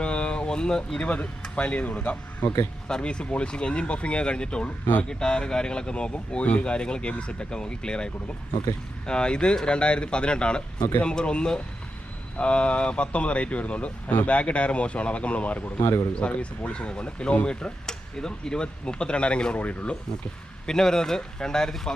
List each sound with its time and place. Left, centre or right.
0.0 s a sound: left
0.9 s speech: left
2.8 s speech: centre; by 15.9 s left
16.1 s speech: left
20.7 s speech: centre